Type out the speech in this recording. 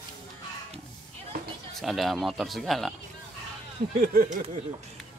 Terus ada motor segala.